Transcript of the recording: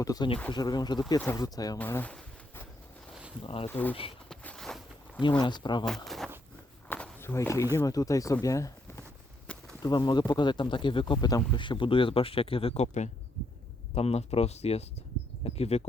To, co niektórzy robią, że do pieca wrzucają, ale... No ale to już nie moja sprawa. Słuchajcie, idziemy tutaj sobie. Tu wam mogę pokazać tam takie wykopy, tam ktoś się buduje, zobaczcie, jakie wykopy. Tam na wprost jest jaki wykop.